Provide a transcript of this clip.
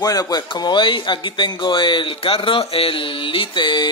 Bueno, pues como veis, aquí tengo el carro, el Lite.